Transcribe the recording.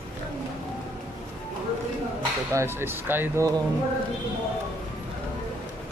Dito tayo sa Skydome.